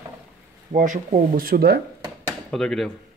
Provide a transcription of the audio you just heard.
Вашу колбу сюда. Подогрев.